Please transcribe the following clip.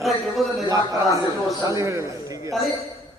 বোঝেন নাই, বাটপার আছে, সমস্যা নেই। তাহলে।